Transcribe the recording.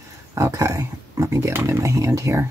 Okay, let me get them in my hand here.